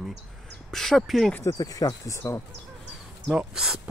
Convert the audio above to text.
Przepiękne te kwiaty są. No, wspaniałe.